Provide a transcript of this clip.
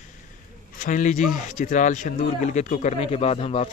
Finally जी चित्राल, शंदूर, गिलगित को करने के बाद हम वापस।